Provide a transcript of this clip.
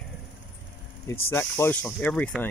It's that close on everything.